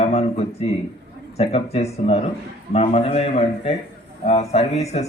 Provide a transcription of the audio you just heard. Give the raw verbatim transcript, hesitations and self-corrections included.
గ్రామానికి వచ్చి చెకప్ చేస్తున్నారు. నా మనవి ఏమంటే, సర్వీసెస్.